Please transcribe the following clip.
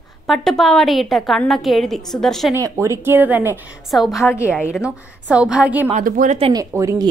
പട്ടുപാവാടയിട്ട് കണ്ണൊക്കെ എഴുതി സുദർശനയെ ഒരുക്കിയത് തന്നെ സൗഭാഗ്യയായിരുന്നു. സൗഭാഗ്യം അതുപോലെ തന്നെ ഒരുങ്ങി.